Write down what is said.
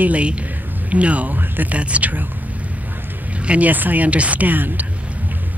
Really know that that's true. And yes, I understand.